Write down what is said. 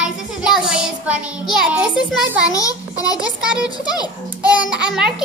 Guys, this is Victoria's bunny. Yeah, this is my bunny, and I just got her today. And I marked